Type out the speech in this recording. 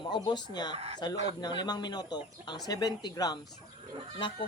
Maubos niya sa loob ng 5 minuto ang 70 grams, nako.